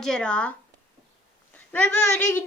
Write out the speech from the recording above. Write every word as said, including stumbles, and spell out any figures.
Macera. Ve böyle.